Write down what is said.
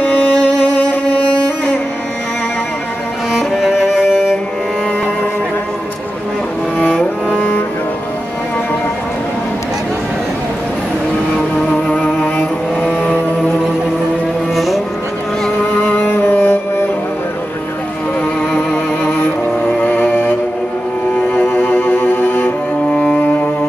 (no speech)